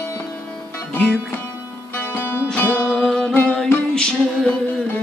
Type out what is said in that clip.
ГибкӀ ушана ише.